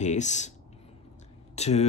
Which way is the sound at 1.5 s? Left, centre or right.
Left.